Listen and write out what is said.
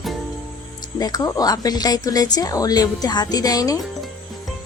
দেখো ও আপেলটাই তুলেছে, ও লেবুতে হাতই দেয়নি।